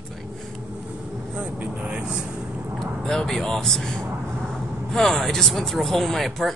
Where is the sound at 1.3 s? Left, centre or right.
Centre.